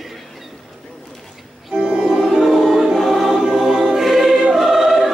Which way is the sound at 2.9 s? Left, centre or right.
Centre.